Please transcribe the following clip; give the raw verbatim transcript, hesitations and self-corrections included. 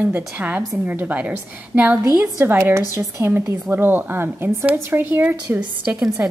The tabs in your dividers. Now these dividers just came with these little um, inserts right here to stick inside.